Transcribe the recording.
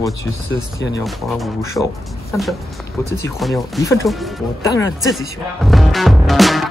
我去4S店要花50欧，但是我自己换要1分钟，我当然自己修。